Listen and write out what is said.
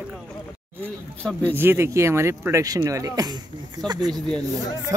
सब बेच ये देखिए हमारे प्रोडक्शन वाले। सब बेच दिया इन लोगों ने।